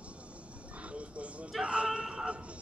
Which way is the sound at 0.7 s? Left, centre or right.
Right.